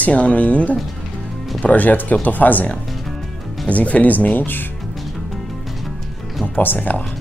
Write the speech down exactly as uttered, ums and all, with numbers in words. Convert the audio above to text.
Ano ainda, do projeto que eu estou fazendo. Mas infelizmente não posso revelar.